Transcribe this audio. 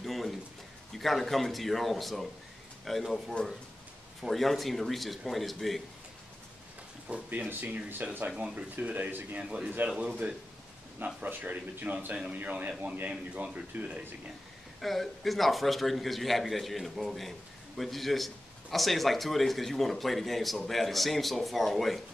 Doing, you kind of come into your own. So, you know, for a young team to reach this point is big. For being a senior, you said it's like going through two-a-days again. What is that a little bit, not frustrating, but you know what I'm saying? I mean, you only have one game and you're going through two-a-days again. It's not frustrating because you're happy that you're in the bowl game. But you just, I say it's like 2-a-days because you want to play the game so bad. It seems so far away.